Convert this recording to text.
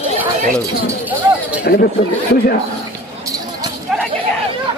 అనిపిస్తుంది. చూసా.